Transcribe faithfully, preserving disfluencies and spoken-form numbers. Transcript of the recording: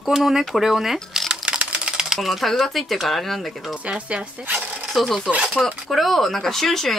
このね、これをね、このタグがついてるからあれなんだけど。やらせてやらせて。そうそうそう。この、これをなんかシュンシュン。